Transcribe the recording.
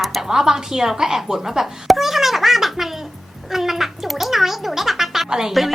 แต่ว่าบางทีเราก็แอบบ่นว่าแบบ เฮ้ยทำไมแบบว่าแบตมันแบบอยู่ได้น้อยอยู่ได้แบบแป๊บ อะไรอย่างเงี้ย